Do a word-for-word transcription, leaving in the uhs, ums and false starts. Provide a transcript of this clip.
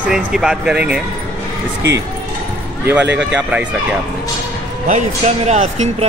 Range की बात करेंगे इसकी, ये वाले का क्या प्राइस रखे आपने? भाई इसका मेरा आस्किंग प्राइस।